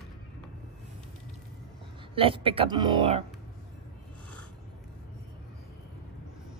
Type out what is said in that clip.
Let's pick up more.